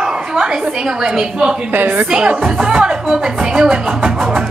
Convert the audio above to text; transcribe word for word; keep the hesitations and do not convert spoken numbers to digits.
Do you want to sing it with me? Sing it. Does someone want to come up and sing it with me?